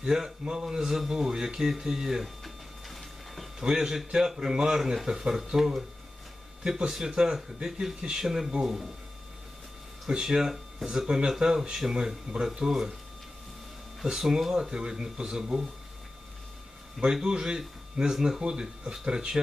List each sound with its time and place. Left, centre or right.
0.0 s speech: centre
2.9 s a sound: centre
3.6 s speech: centre
10.1 s speech: centre
14.0 s speech: centre
14.6 s speech: centre
17.0 s speech: centre